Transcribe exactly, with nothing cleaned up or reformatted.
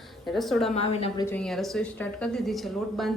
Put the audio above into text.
રસોડામાં આવીને આપણે જો અહીંયા રસોઈ સ્ટાર્ટ કરી દીધી છે, લોટ બાંધી.